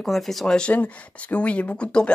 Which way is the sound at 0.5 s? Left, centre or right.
Centre.